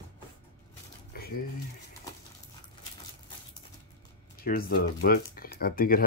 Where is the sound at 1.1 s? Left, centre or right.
Left.